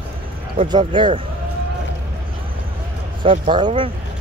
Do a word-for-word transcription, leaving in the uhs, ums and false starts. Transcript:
What's up there? Is that Parliament?